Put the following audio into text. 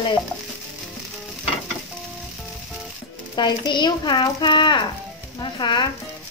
เลย ใส่ซีอิ๊วขาวค่ะนะคะ